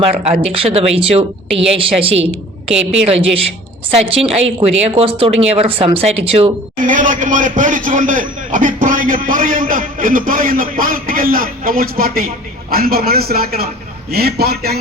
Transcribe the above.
അധ്യക്ഷത വഹിച്ചു. TI Sasi, KP Rajeesh, Sachin I Kuriakose തുടങ്ങിയവർ സംസാരിച്ചു. നേതാക്കന്മാരെ പേടിച്ചുകൊണ്ട് അഭിപ്രായങ്ങൾ പറയേണ്ട എന്ന് പറയുന്ന പാർട്ടിയല്ല കമ്മ്യൂണിസ്റ്റ് പാർട്ടി. അൻവർ മനസ്സിലാക്കണം, ഈ പാർട്ടി.